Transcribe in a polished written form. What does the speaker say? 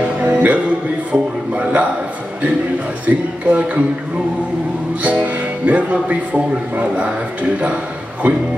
Never before in my life did I think I could lose. Never before in my life did I quit.